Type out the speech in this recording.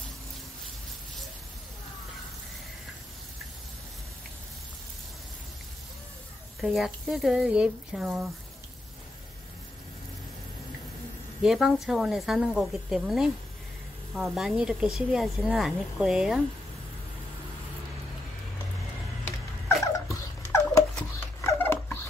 그 약제를 예방 차원에서 하는 거기 때문에 많이 이렇게 시비하지는 않을 거예요.